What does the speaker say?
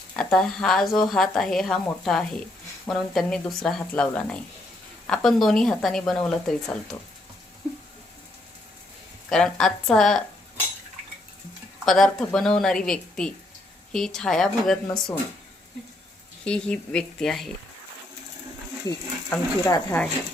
आता हा जो हात आहे हा मोठा आहे म्हणून त्यांनी दुसरा हात लावला नाही. आपण दोन्ही हाताने बनवला तरी चालतो, कारण आजचा पदार्थ बनवणारी व्यक्ती ही छाया भगत नसून ही ही व्यक्ती आहे, ही आमची राधा आहे.